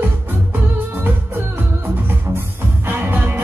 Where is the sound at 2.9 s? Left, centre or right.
Right.